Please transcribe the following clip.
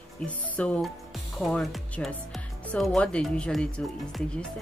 It's so gorgeous. So what they usually do is they use the